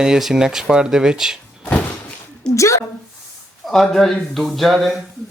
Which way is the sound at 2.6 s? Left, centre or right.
Left.